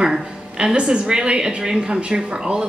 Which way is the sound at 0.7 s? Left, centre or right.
Centre.